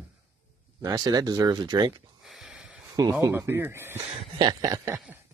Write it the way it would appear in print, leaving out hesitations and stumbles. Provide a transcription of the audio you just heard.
I say that deserves a drink. Oh, my beer.